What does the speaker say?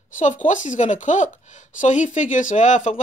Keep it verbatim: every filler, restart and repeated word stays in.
So of course he's gonna cook. So he figures, well, if I'm